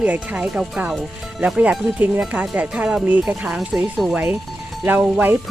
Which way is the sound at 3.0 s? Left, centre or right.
Right.